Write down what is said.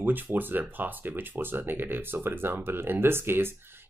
Which forces are positive, which forces are negative. So for example, in this case,